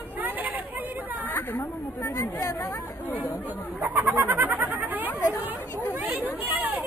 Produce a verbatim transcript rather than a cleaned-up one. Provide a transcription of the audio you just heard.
ママも取れるんだよ。そうだ、あんたも取れるんだ。